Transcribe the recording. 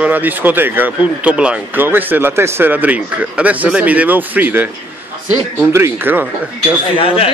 Una discoteca, Punto Blanco, questa è la tessera drink. Adesso lei mi deve offrire un drink, no?